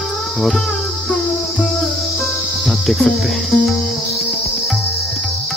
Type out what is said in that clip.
और आप देख सकते हैं।